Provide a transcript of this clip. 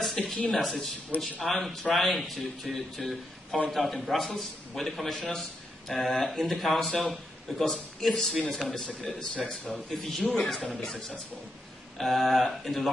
That's the key message which I'm trying to point out in Brussels with the commissioners, in the Council, because if Sweden is going to be successful, if Europe is going to be successful in the long